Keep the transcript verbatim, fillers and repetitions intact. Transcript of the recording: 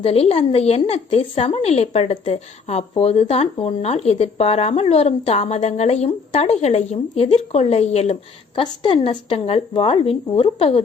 முதலில் அந்த எண்ணத்தை சமநிலைப்படுத்து. அப்போதுதான் உன்னால் எதிர்பாராமல் வரும் தாமதங்களையும் தடைகளையும் எதிர்கொள்ள இயலும். கஷ்ட நஷ்டங்கள் வாழ்வின் ஒரு பகுதி.